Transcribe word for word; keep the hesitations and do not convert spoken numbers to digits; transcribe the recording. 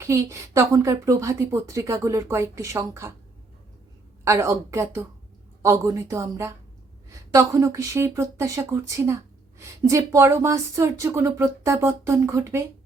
তখনকার প্রভাতী পত্রিকাগুলোর কয়েকটি সংখ্যা। আর অজ্ঞাত অগণিত আমরা তখনও কি সেই প্রত্যাশা করছি না যে পরমাশ্চর্য কোনো প্রত্যাবর্তন ঘটবে?